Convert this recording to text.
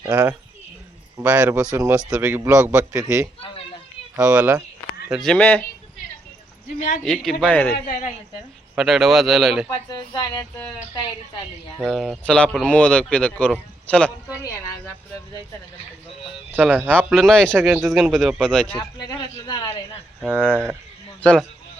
हा, बाहेर बसून मस्तपैकी ब्लॉग बघते हे हवाला. तर जिमे एक की बाहेर आहे. फटाकडा वाजायला लागले. बाप्पाचं जाण्याचं तयारी चालू आहे. हा, चला आपण मोदक पिदक करू, चला. आपण करूया ना आज, आपलं जायचं ना गणपती बाप्पा. चला, आपलं नाही, सगळ्यांचंच गणपती बाप्पा जायचे. आपल्या घरातलं जाणार आहे ना. हा, चला.